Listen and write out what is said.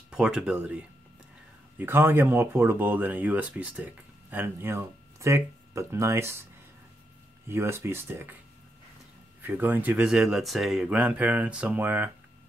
Portability. You can't get more portable than a USB stick. And, you know, thick but nice USB stick. If you're going to visit, let's say, your grandparents somewhere,